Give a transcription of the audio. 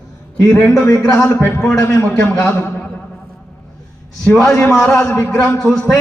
ఈ రెండు విగ్రహాలు పెట్టుకోవడమే ముఖ్యం కాదు. శివాజీ మహారాజ్ విగ్రహం చూస్తే.